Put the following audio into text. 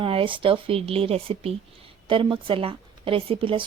आहे stuff idli recipe. तर मग चला रेसिपीला.